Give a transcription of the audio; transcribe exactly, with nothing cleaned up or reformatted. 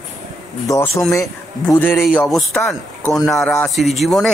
দশমে বুধের এই অবস্থান কন্যা রাশির জীবনে।